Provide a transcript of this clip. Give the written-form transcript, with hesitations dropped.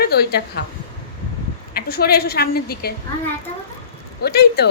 দইটা খাও। একটু সরে এসো সামনের দিকে। ওইটাই তো।